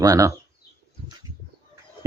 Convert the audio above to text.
มาเนาะ